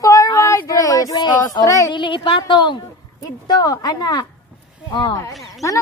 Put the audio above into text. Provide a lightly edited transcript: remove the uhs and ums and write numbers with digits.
Forward raise. Oh, straight. Oh, dili ipatong. Ito, ana. Oh. Ano?